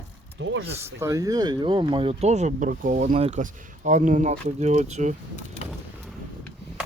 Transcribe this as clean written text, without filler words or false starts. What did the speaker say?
Тоже Стає, йо-моє, теж бракована якась. А ну на тоді оцю.